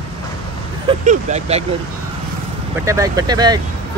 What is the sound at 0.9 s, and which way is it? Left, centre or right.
Speech, centre.